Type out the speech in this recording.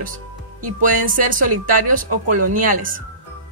Y pueden ser solitarios o coloniales.